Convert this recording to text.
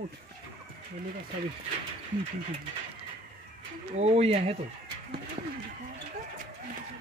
ओ यहाँ है तो।